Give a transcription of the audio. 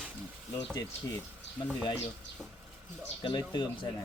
โล 7 ขีด มันเหลืออยู่ ก็เลยเติมใส่นะ